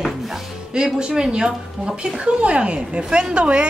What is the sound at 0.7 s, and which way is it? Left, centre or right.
Speech, centre.